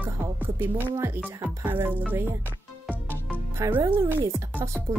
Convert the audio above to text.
Alcohol could be more likely to have pyroluria. Pyroluria is a possible